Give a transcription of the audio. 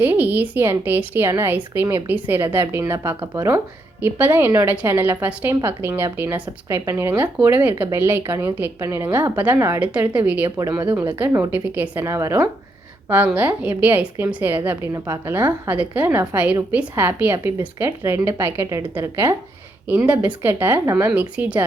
Easy and டேஸ்டியான ice cream எப்படி செய்கிறது அப்படின்னு தான் பார்க்க போகிறோம். இப்போ தான் என்னோடய சேனலை ஃபஸ்ட் டைம் பார்க்குறீங்க அப்படின்னா சப்ஸ்கிரைப் பண்ணிடுங்க. கூடவே இருக்க பெல் ஐக்கானையும் கிளிக் பண்ணிடுங்க. அப்போ தான் நான் அடுத்தடுத்த வீடியோ போடும்போது உங்களுக்கு நோட்டிஃபிகேஷனாக வரும். வாங்க எப்படி ஐஸ்கிரீம் செய்கிறது அப்படின்னு பார்க்கலாம். அதுக்கு நான் 5 rupees happy happy biscuit 2 packet எடுத்திருக்கேன். இந்த பிஸ்கெட்டை நம்ம மிக்சி ஜார்.